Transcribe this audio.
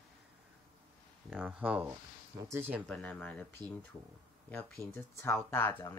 然后我之前本来买了拼图，要拼这超大张。